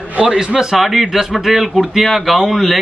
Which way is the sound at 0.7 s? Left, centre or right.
Centre.